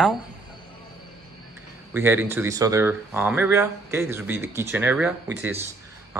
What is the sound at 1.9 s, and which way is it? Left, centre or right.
Speech, centre.